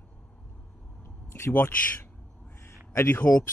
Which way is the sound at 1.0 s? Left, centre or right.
Left.